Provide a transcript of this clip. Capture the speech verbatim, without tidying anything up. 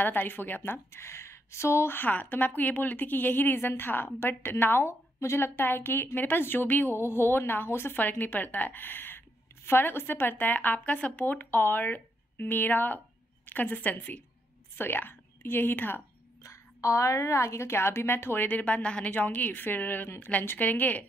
तारीफ हो गया अपना। सो, हाँ, तो मैं आपको ये बोल रही थी कि यही रीज़न था। बट now मुझे लगता है कि मेरे पास जो भी हो हो ना हो, उससे फ़र्क नहीं पड़ता है। फ़र्क उससे पड़ता है आपका सपोर्ट और मेरा कंसिस्टेंसी। सो या यही था। और आगे का क्या, अभी मैं थोड़ी देर बाद नहाने जाऊंगी, फिर लंच करेंगे।